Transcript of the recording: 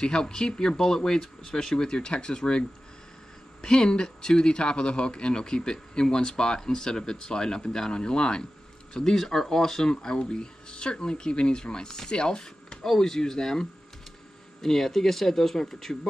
To help keep your bullet weights, especially with your Texas rig, pinned to the top of the hook, and it'll keep it in one spot instead of it sliding up and down on your line. So these are awesome. I will be certainly keeping these for myself. Always use them. And yeah, I think I said those went for $2.